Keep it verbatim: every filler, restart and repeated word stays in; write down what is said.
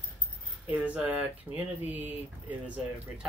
It was a community, it was a retirement.